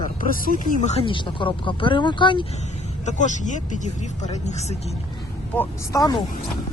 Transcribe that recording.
Присутній, механічна коробка перемикань. Також є підігрів передніх сидінь. По стану.